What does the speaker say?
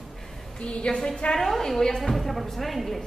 Y yo soy Charo y voy a ser vuestra profesora de inglés.